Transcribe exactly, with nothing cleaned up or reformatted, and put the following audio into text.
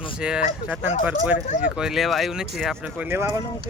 છે રતન પર કોઈ હજી કોઈ લેવા આવ્યું નથી. આપણે કોઈ લેવા આવવાનું?